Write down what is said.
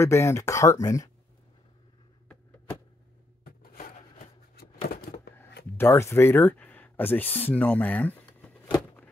Band Cartman. Darth Vader as a snowman.